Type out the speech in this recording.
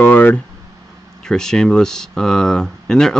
Card. Chris Chambliss, and there.